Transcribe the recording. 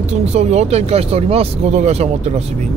運送業を展開しております。合同会社おもてなし便。